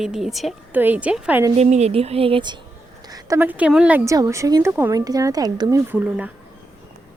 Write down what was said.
দিয়েছে। তো এই যে ফাইনালি আমি রেডি হয়ে গেছি। তো আমাকে কেমন লাগছে অবশ্যই কিন্তু কমেন্টে জানাতে একদমই ভুলো না।